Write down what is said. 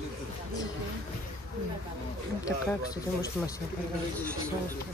Вот такая, кстати, может, Масе понравится. Сейчас.